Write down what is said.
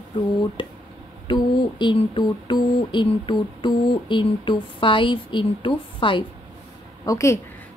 Root 2 into 2 into 2 into 5 into 5. Okay.